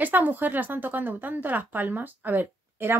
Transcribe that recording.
Esta mujer la están tocando tanto las palmas. A ver, era